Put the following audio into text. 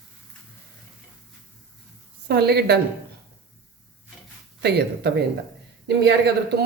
So ಅಲ್ಲಿಗೆ done. ತೆಗೆಯೋದು ತವೆಯಿಂದ. ನಿಮ್ಗೆ ಯಾರಿಗಾದ್ರೂ ತುಂಬ.